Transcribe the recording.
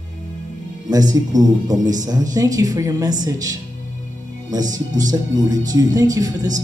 Merci pour ton message. Thank you for your message. Merci pour cette nourriture. Thank you for this.